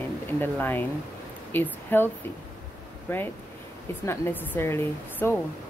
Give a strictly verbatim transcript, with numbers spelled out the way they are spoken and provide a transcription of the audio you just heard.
In the line is healthy, right? It's not necessarily so.